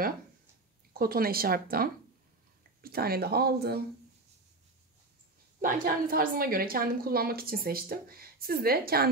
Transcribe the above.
Koton eşarptan bir tane daha aldım. Ben kendi tarzıma göre kendim kullanmak için seçtim. Siz de kendi